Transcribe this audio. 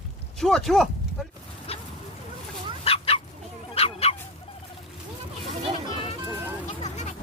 치워, 치워!